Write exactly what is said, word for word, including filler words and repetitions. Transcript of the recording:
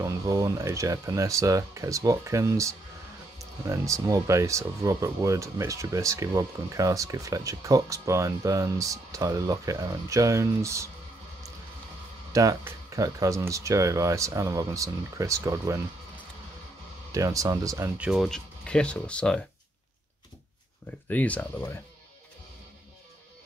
Vaughn, A J Epenesa, Quez Watkins, and then some more base of Robert Wood, Mitch Trubisky, Rob Gronkowski, Fletcher Cox, Brian Burns, Tyler Lockett, Aaron Jones, Dak, Kirk Cousins, Jerry Rice, Allen Robinson, Chris Godwin, Deion Sanders, and George Kittle. So, move these out of the way.